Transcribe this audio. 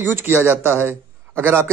Use किया जाता है। अगर आपके